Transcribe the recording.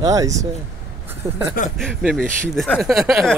Ah, isso é. Meio mexida.